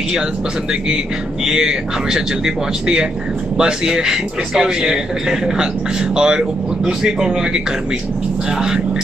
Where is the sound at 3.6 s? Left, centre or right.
Centre.